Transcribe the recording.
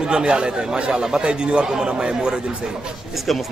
Joon yàlla tey, macha Allah, ba tey ji ñu war ko mën a maye mu war a jëm sëy. Est-ce que mos.